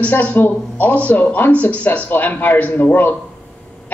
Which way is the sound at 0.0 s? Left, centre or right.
Left.